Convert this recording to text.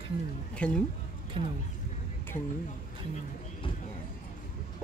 Canoe. Canoe? Canoe. Canoe. Canoe. Yeah.